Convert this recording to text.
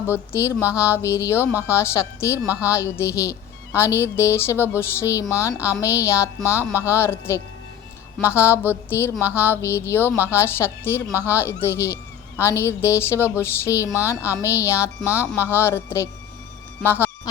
புத்திர் மகாவீர்யோ மகாசக்திர் மகாயுதிஹி அனிர்தேஷவபுஸ்ரீமான் அமேயாத்மா மகாருத்ரிக். மகாபுத்திர் மகாவீர்யோ மகாசக்திர் மகாயுதிஹி அனிர்தேஷவபுஸ்ரீமான் அமேயாத்மா மகாருத்ரிக். மகா.